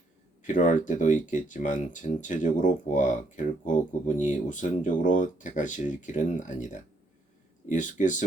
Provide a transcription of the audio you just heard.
필요할 때도 있겠지만 전체적으로 보아 결코 그분이 우선적으로 택하실 길은 아니다. 예수께서